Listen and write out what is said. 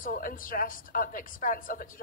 Interest at the expense of its.